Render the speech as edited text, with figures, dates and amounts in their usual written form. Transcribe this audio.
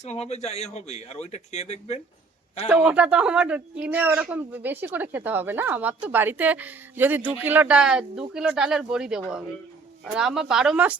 হবে যা এ হবে, আর ওইটা খেয়ে দেখবেন। হ্যাঁ। তো ওটা তো আমার কিনে ওরকম বেশি করে খেতে হবে না। আমার তো বাড়িতে যদি 2 কিলো ডালের বড়ি দেবো আমি, আর আমার 12 মাস।